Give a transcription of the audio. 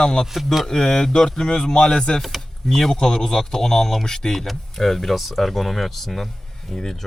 Anlattık. Dörtlümüz maalesef niye bu kadar uzakta onu anlamış değilim. Evet, biraz ergonomi açısından iyi değil.